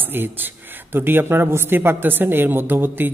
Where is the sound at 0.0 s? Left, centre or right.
Right.